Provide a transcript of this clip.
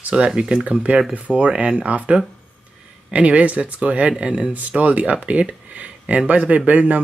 so that we can compare before and after. Anyways, let's go ahead and install the update. And by the way, build